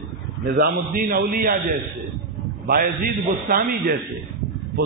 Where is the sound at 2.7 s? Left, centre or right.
Right.